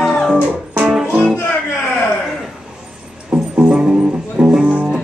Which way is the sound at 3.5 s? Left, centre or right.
Right.